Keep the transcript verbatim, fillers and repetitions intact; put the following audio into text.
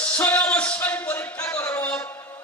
অবশ্যই অবশ্যই পরীক্ষা করব।